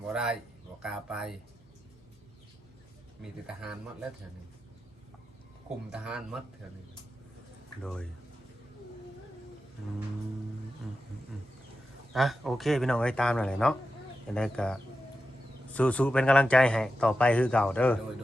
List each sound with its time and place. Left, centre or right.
0.1 s speech: centre
3.4 s speech: centre
5.9 s speech: centre
12.1 s speech: centre